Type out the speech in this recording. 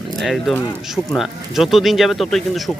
একদম শুকনা, যত দিন যাবে ততই কিন্তু শুকনা।